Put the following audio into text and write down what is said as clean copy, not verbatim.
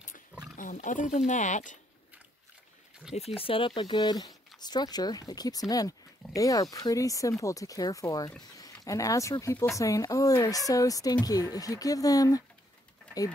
Other than that, if you set up a good structure that keeps them in, they are pretty simple to care for. And as for people saying, oh, they're so stinky, if you give them a